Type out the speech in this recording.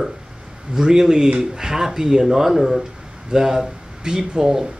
Really happy and honored that people